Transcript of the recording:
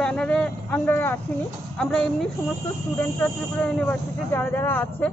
ব্যানারের আন্ডারে আসিনি, আমরা এমনি সমস্ত স্টুডেন্টরা ত্রিপুরা ইউনিভার্সিটি যারা যারা আছে।